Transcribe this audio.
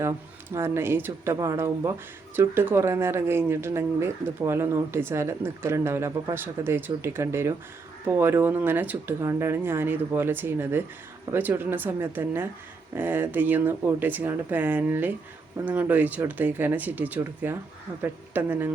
കാരണം ഈ ചുട്ട പാടാകുമ്പോൾ ചുട്ട് കുറേ നേരം കഴിഞ്ഞിട്ടുണ്ടെങ്കിൽ ഇതുപോലെ ഒന്ന് ഒട്ടിച്ചാൽ നിൽക്കലുണ്ടാവില്ല. അപ്പോൾ പശയൊക്കെ തേച്ച് ഒട്ടിക്കേണ്ടി വരും. അപ്പോൾ ഓരോന്നും ഇങ്ങനെ ചുട്ടുകാണ്ടാണ് ഞാൻ ഇതുപോലെ ചെയ്യുന്നത്. അപ്പോൾ ചുട്ടുന്ന സമയത്ത് തന്നെ തീയൊന്ന് കൂട്ടി വെച്ചിക്കാണ്ട് പാനിൽ ഒന്നും കൊണ്ട് ഒഴിച്ച് കൊടുത്തേക്കാനെ ചിറ്റിച്ച് കൊടുക്കുക. പെട്ടെന്ന് തന്നെ.